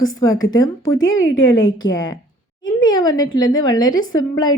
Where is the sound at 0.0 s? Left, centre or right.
Centre.